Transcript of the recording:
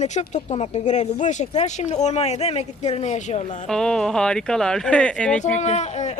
Çöp toplamakla görevli bu eşekler şimdi Ormanya'da emekliliklerini yaşıyorlar. Oo, harikalar. Evet, Emeklilik. ortalama.